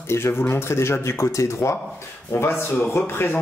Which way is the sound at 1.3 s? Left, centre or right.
Left.